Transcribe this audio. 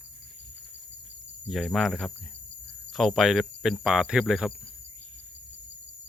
ใหญ่มากเลยครับ เข้าไปเป็นป่าทึบเลยครับ